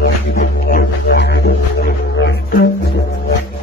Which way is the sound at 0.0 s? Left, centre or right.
Left.